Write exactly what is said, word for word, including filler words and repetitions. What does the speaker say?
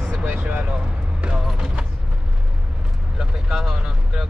Si se puede llevar los, los, los pescados o no. Creo.